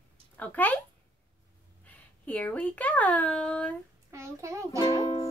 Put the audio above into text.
Okay? Here we go. Can I dance?